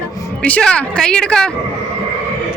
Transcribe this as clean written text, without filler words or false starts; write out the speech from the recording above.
ವಿಶ್ವ, ಕೈ ಹಿಡ್ಕ.